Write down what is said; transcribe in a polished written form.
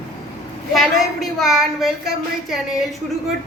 Hello everyone, welcome my channel. শুরু করছি।